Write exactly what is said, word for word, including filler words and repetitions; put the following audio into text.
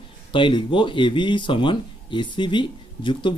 তাই লিখবো এবি সমান এসিবি যুক্ত।